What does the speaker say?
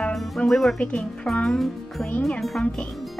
When we were picking prom queen and prom king.